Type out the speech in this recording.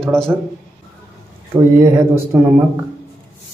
थोड़ा सा। तो ये है दोस्तों नमक।